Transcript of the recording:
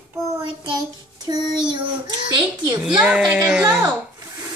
Birthday to you. Thank you. Blow, Kai Kai, blow.